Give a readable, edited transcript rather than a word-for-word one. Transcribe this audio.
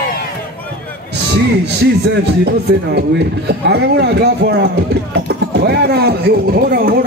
She said she no say na way. I remember I clap for her. Oh yeah, now hold on, hold.